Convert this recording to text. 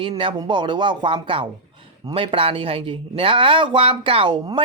นะผมบอกเลยว่าความเก่า ไม่ปราณีใครจริงๆนะความเก่าไม่